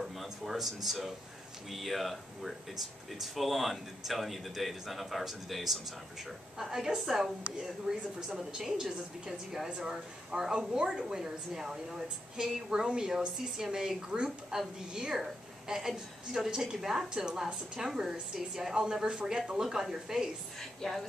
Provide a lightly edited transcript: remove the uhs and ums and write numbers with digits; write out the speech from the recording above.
Month for us, and so it's full on. Telling you the day, there's not enough hours in the day sometime for sure. I guess the reason for some of the changes is because you guys are award winners now. You know, it's Hey Romeo CCMA Group of the Year. And you know, to take you back to last September, Stacey, I'll never forget the look on your face. Yeah, it was.